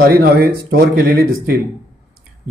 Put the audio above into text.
सारी नावे स्टोअर केलेली दिसतील.